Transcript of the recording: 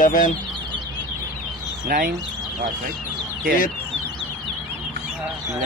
7, 9, right? 8.